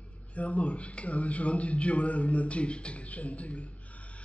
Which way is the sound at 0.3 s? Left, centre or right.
Left.